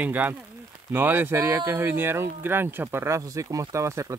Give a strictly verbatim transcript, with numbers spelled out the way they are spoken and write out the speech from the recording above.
No, desearía que se viniera un gran chaparrazo, así como estaba hace ratito.